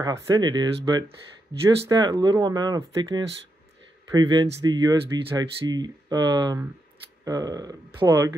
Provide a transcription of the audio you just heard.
How thin it is, but just that little amount of thickness prevents the USB Type-C plug.